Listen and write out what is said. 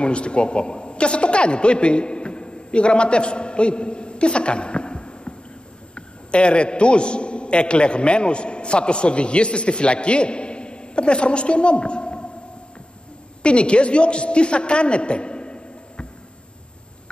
Κομμουνιστικό Κόμμα. Και θα το κάνει, το είπε η γραμματεύς, το είπε. Τι θα κάνετε; Ερετούς εκλεγμένους θα τους οδηγήσετε στη φυλακή; Πρέπει να εφαρμοστεί ο νόμος. Ποινικές διώξεις. Τι θα κάνετε;